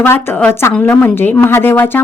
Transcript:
सर्वात चांगलं म्हणजे महादेवाच्या.